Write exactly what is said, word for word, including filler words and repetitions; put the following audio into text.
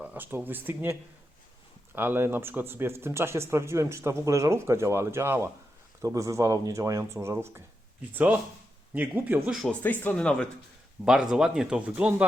Aż to wystygnie. Ale na przykład sobie w tym czasie sprawdziłem, czy ta w ogóle żarówka działa, ale działa. Kto by wywalał niedziałającą żarówkę? I co? Nie głupio wyszło. Z tej strony nawet bardzo ładnie to wygląda.